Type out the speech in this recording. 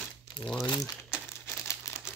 One.